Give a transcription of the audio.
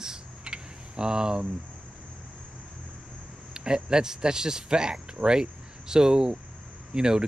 That's just fact, right? So, you know, to